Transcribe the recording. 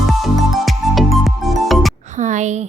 Hi.